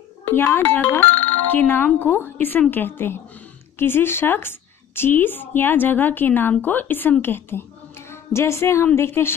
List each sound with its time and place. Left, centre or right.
0.3 s a woman's voice: left